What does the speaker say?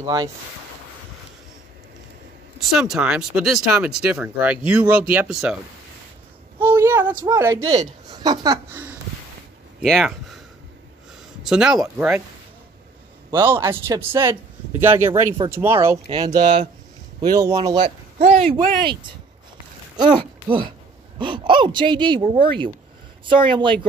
Life. Sometimes, but this time it's different, Greg. You wrote the episode. Oh, yeah, that's right, I did. Yeah. So now what, Greg? Well, as Chip said, we gotta get ready for tomorrow, and, we don't want to let... Hey, wait! Oh, JD, where were you? Sorry I'm late,